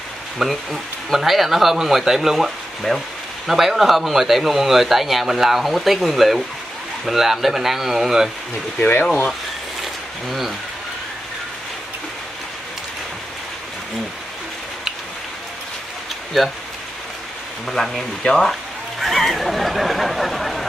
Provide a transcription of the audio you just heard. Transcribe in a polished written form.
Mình thấy là nó thơm hơn ngoài tiệm luôn á. Béo. Nó béo, nó thơm hơn ngoài tiệm luôn mọi người. Tại nhà mình làm không có tiếc nguyên liệu. Mình làm để mình ăn mọi người. Này cực kỳ béo luôn á. Ừ. Dạ. Mình làm nghe mùi chó.